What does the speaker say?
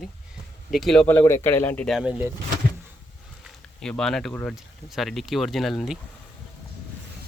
Dicky లోపల కూడా ఎక్కడ ఎలాంటి డ్యామేజ్ లేదు. ఇక బానట్ కూడా original, sorry, dicky original ఉంది.